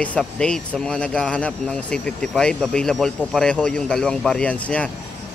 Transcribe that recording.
Update sa mga naghahanap ng C55, available po pareho yung dalawang variants niya.